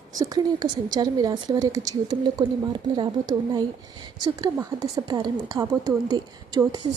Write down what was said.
శుక్రుని యొక్క సంచారం ఈ రాశుల వారి యొక్క జీవితంలో కొన్ని మార్పులు రాబోతూ ఉన్నాయి. శుక్ర మహాదశ ప్రారంభం కాబోతూ ఉంది. జ్యోతిష.